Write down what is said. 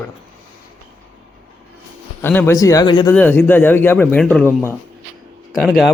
અને પછી આગળ જતા જતા સીધા જ આવી ગયા આપણે પેટ્રોલ પંપમાં, કારણ કે.